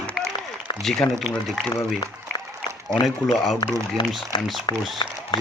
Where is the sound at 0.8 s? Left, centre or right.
Centre.